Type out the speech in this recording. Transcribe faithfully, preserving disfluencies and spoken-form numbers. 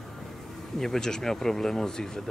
Nie będziesz miał problemu z ich wydaniem.